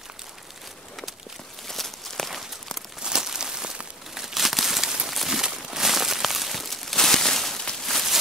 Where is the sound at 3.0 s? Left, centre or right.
Centre.